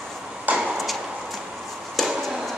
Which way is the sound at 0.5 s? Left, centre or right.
Right.